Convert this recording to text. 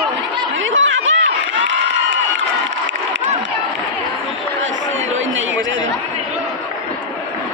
ꯂꯣꯏ ꯅꯩꯈ꯭ꯔꯦ ꯑꯗꯨꯝ꯫